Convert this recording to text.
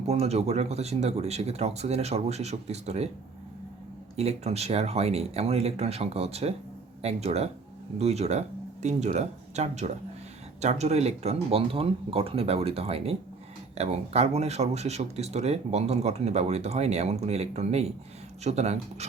সম্পূর্ণ যৌগটার কথা চিন্তা করি, সেক্ষেত্রে অক্সিজেনের সর্বশেষ শক্তি স্তরে ইলেকট্রন শেয়ার হয়নি এমন ইলেকট্রনের সংখ্যা হচ্ছে 1 জোড়া, 2 জোড়া, 3 জোড়া, 4 জোড়া। 4 জোড়া ইলেকট্রন বন্ধন গঠনে ব্যবহৃত হয়নি এবং কার্বনের সর্বশেষ শক্তি স্তরে বন্ধন গঠনে ব্যবহৃত হয়নি এমন কোনো ইলেকট্রন নেই। সুতরাং।